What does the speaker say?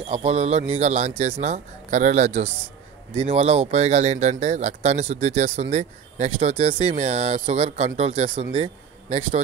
అపోలోలో న్యూగా లాంచ్ చేసిన కరేలా జ్యూస్. దీనివల్ల ఉపయోగాలు ఏంటంటే రక్తాన్ని శుద్ధి చేస్తుంది. నెక్స్ట్ వచ్చేసి షుగర్ కంట్రోల్ చేస్తుంది. నెక్స్ట్.